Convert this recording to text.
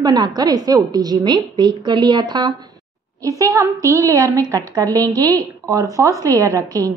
बनाकर इसे OTG में बेक कर लिया था। इसे हम 3 लेयर में कट कर लेंगे और फर्स्ट लेयर रखेंगे।